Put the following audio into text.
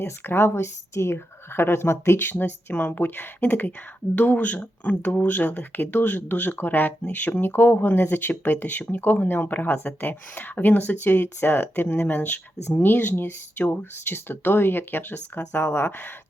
Яскравості, харизматичності, мабуть. Він такий дуже-дуже легкий, дуже-дуже коректний, щоб нікого не зачепити, щоб нікого не образити. Він асоціюється, тим не менш, з ніжністю, з чистотою, як я вже сказала.